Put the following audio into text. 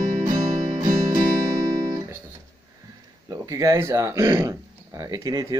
यस्तो छ। ल ओके गाइज, यति नै थियो।